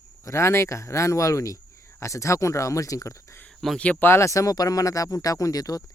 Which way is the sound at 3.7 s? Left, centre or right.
Centre.